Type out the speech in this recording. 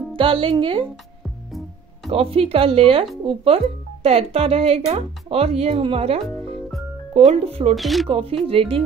डालेंगे, कॉफ़ी का लेयर ऊपर तैरता रहेगा और ये हमारा cold floating coffee ready.